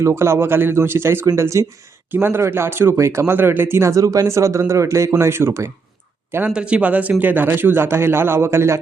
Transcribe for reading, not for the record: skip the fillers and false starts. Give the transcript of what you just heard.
Local आवक आलेली 240 क्विंटलची. किमान दर भेटले 800 रुपये, कमाल दर भेटले 3000 रुपये आणि सर्वात दर भेटले 1900 रुपये. त्यानंतरची बाजार समिती आहे धाराशिव, जात आहे लाल, आवक आलेली.